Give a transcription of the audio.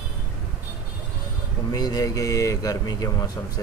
उम्मीद है कि ये गर्मी के मौसम से।